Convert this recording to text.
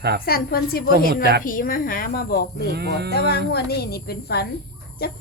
ครับ สั่นเพิ่นสิบ่เห็นว่าผีมาหามาบอกเลขบ่แต่ว่างวดนี้นี่เป็นฝันจัก